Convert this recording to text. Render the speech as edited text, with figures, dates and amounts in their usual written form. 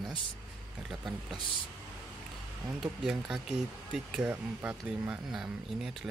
Minus, yang 8 plus. Untuk yang kaki 3, 4, 5, 6 ini adalah